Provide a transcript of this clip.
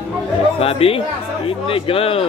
Fabinho e Negão.